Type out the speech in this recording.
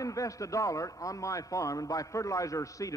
Invest $1 on my farm and buy fertilizer or seed.